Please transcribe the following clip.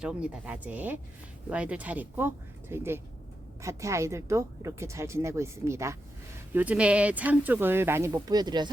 들어옵니다. 낮에 이 아이들 잘 있고, 저 이제 밭에 아이들도 이렇게 잘 지내고 있습니다. 요즘에 창 쪽을 많이 못 보여드려서.